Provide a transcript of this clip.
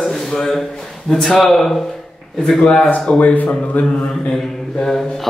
But the tub is a glass away from the living room and the bath.